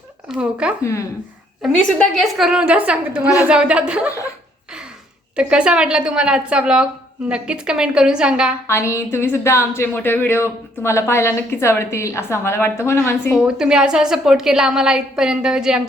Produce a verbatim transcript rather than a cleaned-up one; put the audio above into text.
हो का? हम्म. मी सुद्धा गेस करून उद्या सांगते तुम्हाला, जाऊ द्या आता. तर कसा वाटला तुम्हाला आजचा ब्लॉग, नक्कीच कमेंट करून सांगा. आणि तुम्ही सुद्धा आमचे मोठे व्हिडिओ तुम्हाला पाहायला नक्कीच आवडतील असं आम्हाला वाटतं, हो ना मानसी? हो, तुम्ही असा सपोर्ट केला आम्हाला इथपर्यंत, जे आमचे.